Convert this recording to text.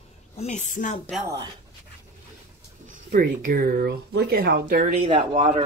Let me smell Bella. Pretty girl. Look at how dirty that water